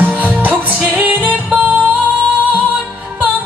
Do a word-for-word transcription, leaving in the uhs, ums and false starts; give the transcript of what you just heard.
Thuk chi ni.